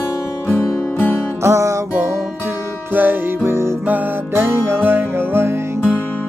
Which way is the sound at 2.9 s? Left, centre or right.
Right.